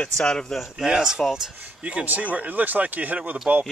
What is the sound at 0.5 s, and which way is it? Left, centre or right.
Speech, centre.